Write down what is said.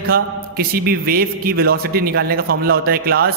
किसी भी वेव की वेलोसिटी निकालने का फॉर्मूला होता है क्लास।